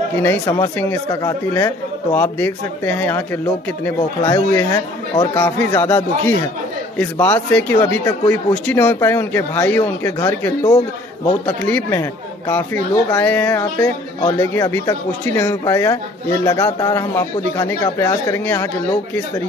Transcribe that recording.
कि नहीं, समर सिंह इसका कातिल है। तो आप देख सकते हैं यहाँ के लोग कितने बौखलाए हुए हैं और काफ़ी ज़्यादा दुखी हैं इस बात से कि अभी तक कोई पुष्टि नहीं हो पाई। उनके भाई और उनके घर के लोग बहुत तकलीफ में हैं। काफ़ी लोग आए हैं यहाँ पे और लेकिन अभी तक पुष्टि नहीं हो पाई है। ये लगातार हम आपको दिखाने का प्रयास करेंगे यहाँ के लोग किस तरीके।